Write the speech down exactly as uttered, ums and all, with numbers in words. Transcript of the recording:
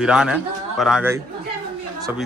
वीरान है पर आ गई सभी।